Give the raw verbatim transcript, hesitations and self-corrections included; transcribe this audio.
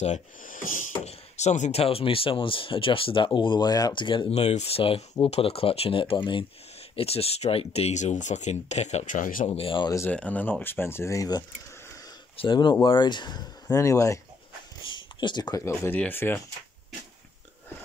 So something tells me someone's adjusted that all the way out to get it to move, so we'll put a clutch in it. But I mean, it's a straight diesel fucking pickup truck. It's not gonna be hard, is it? And they're not expensive either. So we're not worried. Anyway, just a quick little video for you.